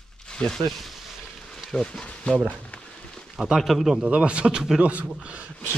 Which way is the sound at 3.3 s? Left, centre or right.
Centre.